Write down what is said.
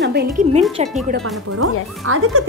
நம்ம இன்னைக்கு மின்ட் சட்னி கூட பண்ண போகிறோம். அதுக்கு.